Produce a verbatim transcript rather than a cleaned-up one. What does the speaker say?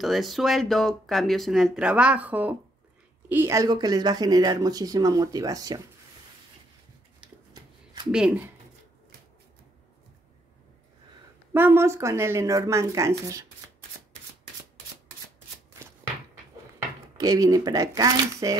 De sueldo, cambios en el trabajo y algo que les va a generar muchísima motivación. Bien, vamos con el Lenormand Cáncer. ¿Qué viene para Cáncer?